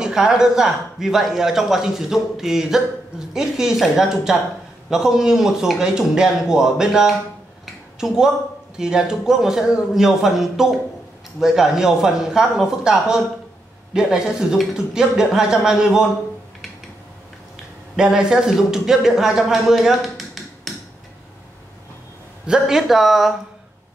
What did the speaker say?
Khá là đơn giản, vì vậy trong quá trình sử dụng thì rất ít khi xảy ra trục trặc. Nó không như một số cái chủng đèn của bên Trung Quốc, thì đèn Trung Quốc nó sẽ nhiều phần tụ, vậy cả nhiều phần khác nó phức tạp hơn. Điện này sẽ sử dụng trực tiếp điện 220V. Đèn này sẽ sử dụng trực tiếp điện 220 nhé. Rất ít.